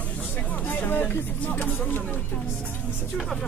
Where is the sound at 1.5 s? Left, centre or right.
Left.